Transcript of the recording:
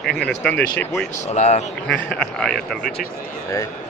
En el stand de Shapeways. Hola. Ahí está el Richie.